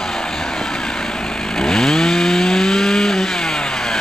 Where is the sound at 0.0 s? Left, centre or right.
Centre.